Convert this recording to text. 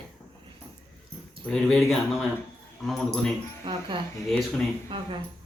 వేడి వేడిగా అన్నం వండుకొని ఇది వేసుకుని. ఓకే.